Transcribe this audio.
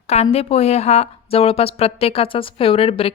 कांदे पोहे हा जवळपास प्रत्येकाचाच फेवरेट.